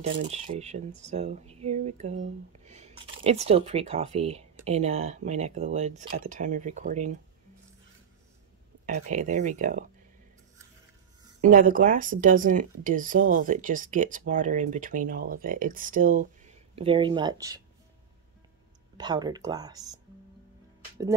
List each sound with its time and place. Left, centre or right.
0.3 s speech: centre
9.1 s speech: centre
11.4 s speech: right
18.9 s speech: centre